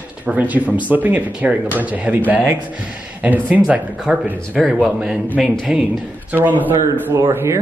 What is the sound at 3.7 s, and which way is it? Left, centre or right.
Speech, centre.